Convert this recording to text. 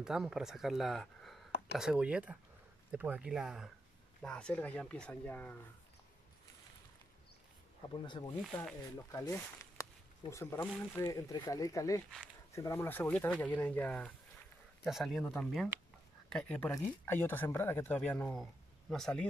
Para sacar la cebolleta. Después aquí las acelgas ya empiezan ya a ponerse bonitas, los calés. Nos sembramos entre calé y calé, sembramos la cebolleta, ya vienen ya saliendo también. Por aquí hay otra sembrada que todavía no ha salido.